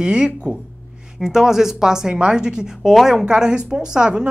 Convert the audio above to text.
Rico. Então, às vezes, passa a imagem de que, ó, é um cara responsável.